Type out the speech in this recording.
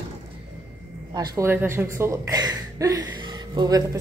Acho que o povo deve estar achando que sou louca. O povo deve estar